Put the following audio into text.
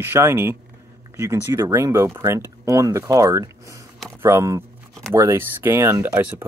Shiny. You can see the rainbow print on the card from where they scanned, I suppose.